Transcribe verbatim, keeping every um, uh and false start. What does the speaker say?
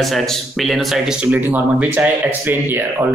S H, melanocyte stimulating hormone, which I explained here already.